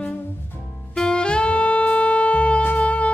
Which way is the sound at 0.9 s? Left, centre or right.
Centre.